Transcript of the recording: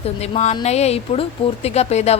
మా అన్నయ్య ఇప్పుడు పూర్తిగా పేద.